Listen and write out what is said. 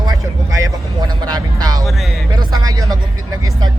Yun, kung kaya pa kumuha ng maraming tao. Correct. Pero sa ngayon, nag-start.